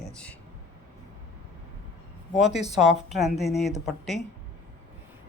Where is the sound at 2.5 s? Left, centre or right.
Left.